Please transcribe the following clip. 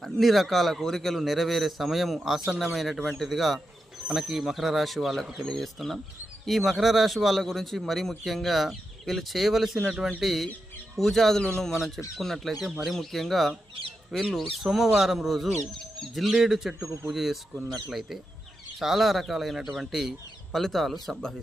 అన్ని రకాల కోరికలు నెరవేరే సమయము ఆసన్నమైనటువంటిదిగా మనకి మకర రాశి వాళ్ళకు తెలియజేస్తున్నాం. ఈ మకర రాశి వాళ్ళ గురించి మరీ ముఖ్యంగా వీళ్ళు చేయవలసినటువంటి పూజాదులను మనం చెప్పుకున్నట్లయితే, మరి ముఖ్యంగా వీళ్ళు సోమవారం రోజు జిల్లేడు చెట్టుకు పూజ చేసుకున్నట్లయితే చాలా రకాలైనటువంటి ఫలితాలు సంభవిస్తాయి.